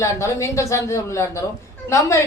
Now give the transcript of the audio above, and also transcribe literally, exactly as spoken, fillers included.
இருந்தாலும் எங்கள் சார்ந்த இருந்தாலும் நம்ம.